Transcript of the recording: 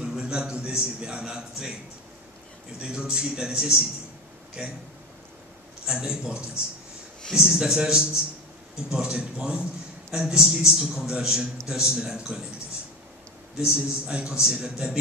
Will not do this if they are not trained, if they don't feel the necessity, okay, and the importance. This is the first important point, and this leads to conversion, personal and collective. This is, I consider, the